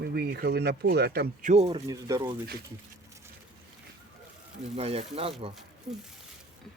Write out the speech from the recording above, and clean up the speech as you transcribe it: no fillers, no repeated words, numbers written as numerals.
Ми виїхали на поле, а там чорні здорові такі. Не знаю, як назва.